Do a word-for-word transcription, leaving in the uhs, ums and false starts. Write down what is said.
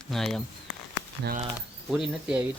હા, એમ. હા, પૂરી નથી આવી.